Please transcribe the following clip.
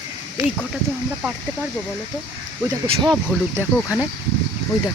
এই কটা তো আমরা পারতে পারবো বলো তো? ওই দেখো সব হলুদ, দেখো ওখানে, ওই দেখো।